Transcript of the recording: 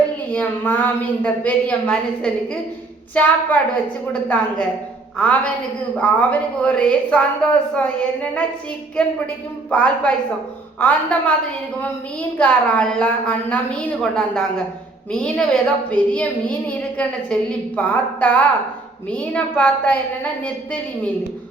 சொல்லி என் மாமி இந்த பெரிய மனுஷனுக்கு சாப்பாடு வச்சு கொடுத்தாங்க. அவனுக்கு ஒரே சந்தோஷம். என்னென்னா சிக்கன் பிடிக்கும், பால் பாயசம் அந்த மாதிரி இருக்கும்போது மீன்கார அண்ணா மீன் கொண்டாந்தாங்க. மீனை ஏதோ பெரிய மீன் இருக்குன்னு சொல்லி பார்த்தா, மீனை பார்த்தா என்னென்னா நெத்தலி மீன்.